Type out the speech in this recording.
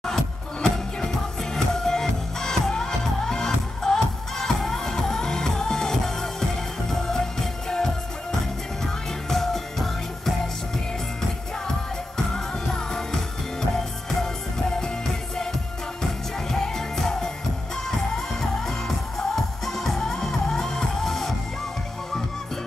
We'll melt your popsicle. California girls were undeniable. Fine, fresh, fierce, we got it on lock. West Coast represent. Now put your hands up. Y'all ready for one last?